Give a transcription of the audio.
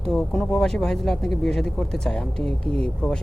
তো কোনো প্রবাসী ভাই যদি আপনাকে বিয়ে শাদী করতে চায়, আপনি কি প্রবাসী?